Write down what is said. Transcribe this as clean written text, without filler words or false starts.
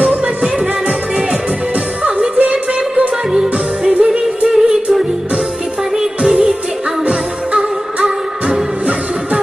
বাসে নানাতে। আমি যে প্রেম কুমারী, প্রেমেরই ফেরি করি, কে পারে চিনিতে আমায়? আয় আয়।